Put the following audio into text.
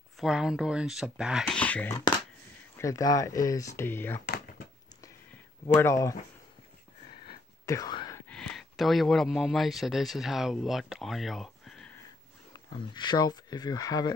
Flounder and Sebastian. So that is the little Three Little Mermaid. So this is how it looked on your shelf if you have it.